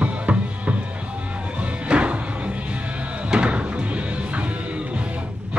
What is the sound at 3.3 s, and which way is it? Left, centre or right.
Music, right.